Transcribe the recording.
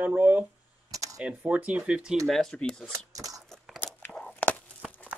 Royal and 14-15 Masterpieces.